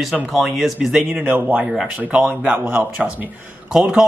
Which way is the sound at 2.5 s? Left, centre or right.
Right.